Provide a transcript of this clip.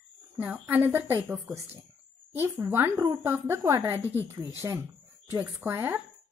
Now another type of question. If one root of the quadratic equation 2x square